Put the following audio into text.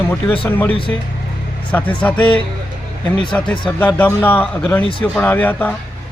Motivation મળ્યું છે. સાથે સાથે એમની સાથે સરદારધામના અગ્રણીશ્રીઓ પણ આવ્યા હતા.